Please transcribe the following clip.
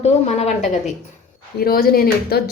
మన వంటగది. ఈరోజు నేను వీటితో.